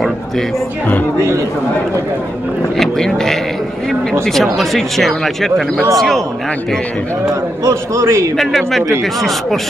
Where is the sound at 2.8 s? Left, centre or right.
Centre.